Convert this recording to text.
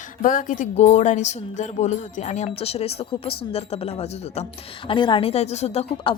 बघा किती गोड आणि सुंदर बोलत होते आणि आमचा श्रेयस तर खूपच सुंदर तबला वाजवत होता आणि राणीताईचं सुद्धा खूप.